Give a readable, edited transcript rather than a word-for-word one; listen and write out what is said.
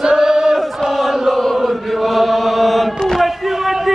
آلو دِوان۔ وتی وتی۔